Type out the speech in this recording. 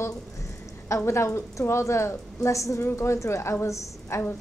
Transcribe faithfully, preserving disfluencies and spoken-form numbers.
Uh, when I through all the lessons we were going through, I was I was.